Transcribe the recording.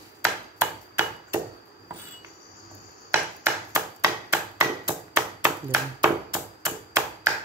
Đây.